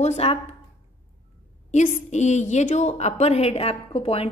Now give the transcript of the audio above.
आप ये जो अपर हेड आपको पॉइंट।